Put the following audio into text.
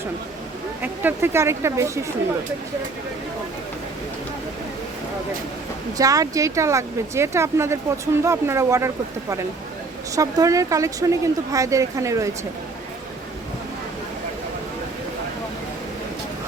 একটার থেকে আরেকটা বেশি সুন্দর। যার যেটা লাগবে, যেটা আপনাদের পছন্দ, আপনারা অর্ডার করতে পারেন। সব ধরনের কালেকশনই কিন্তু ভাইদের এখানে রয়েছে।